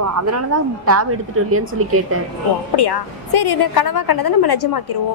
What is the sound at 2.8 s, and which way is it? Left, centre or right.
A woman's voice, left.